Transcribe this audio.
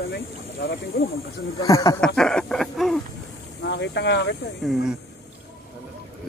Darating ko lang, magkasunod lang ako pumasok. Nakakita nga kita eh.